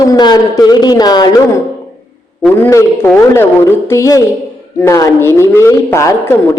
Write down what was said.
நான் தேடினாலும் உன்னை போல ஒருத்தியை நான் இனிமேல் பார்க்க முடியும்.